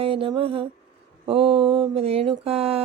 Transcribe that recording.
नमः. ॐ रेणुका.